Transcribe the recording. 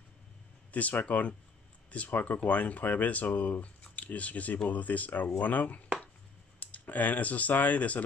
This part got grind quite a bit, so as you can see, both of these are worn out. And as a side, there's a